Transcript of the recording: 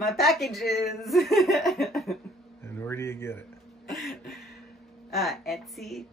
My packages. And where do you get it? Etsy.